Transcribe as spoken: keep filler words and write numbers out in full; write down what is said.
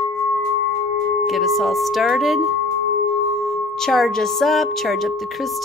Get us all started. Charge us up, charge up the crystal.